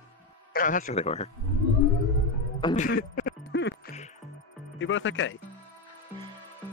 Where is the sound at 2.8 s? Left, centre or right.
Left.